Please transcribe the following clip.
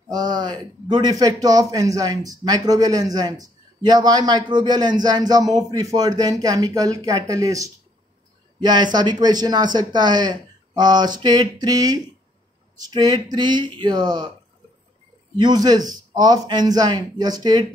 Good effect of enzymes, microbial enzymes, या why microbial enzymes are more preferred than chemical catalyst, या ऐसा भी question आ सकता है। State three uses of enzyme या state.